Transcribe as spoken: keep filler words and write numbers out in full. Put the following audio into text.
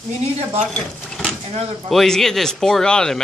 You need a bucket. Another bucket. Well, he's getting this poured on him.